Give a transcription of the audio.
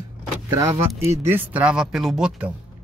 Trava e destrava pelo botão.